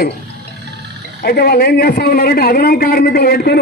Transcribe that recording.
అయితే వాళ్ళు ఏం చేస్తా ఉన్నారంటే అదనం కార్మికులు పెట్టుకొని.